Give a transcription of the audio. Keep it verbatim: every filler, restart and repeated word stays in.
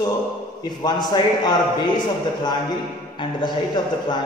So if one side or base of the triangle and the height of the triangle.